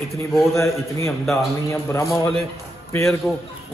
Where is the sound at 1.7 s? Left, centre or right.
Centre.